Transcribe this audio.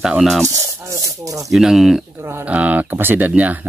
Tao na yun ang kapasidad niya.